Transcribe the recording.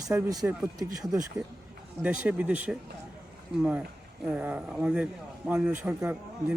সার্ভিসের প্রত্যেকটি সদস্যকে দেশে বিদেশে আমাদের মাননীয় সরকার।